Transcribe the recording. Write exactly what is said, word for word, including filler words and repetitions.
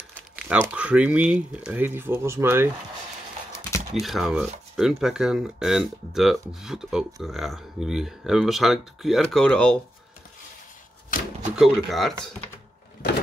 Alcremie heet die volgens mij. Die gaan we unpacken. En de... Oh, nou ja, jullie hebben waarschijnlijk de Q R-code al. De codekaart.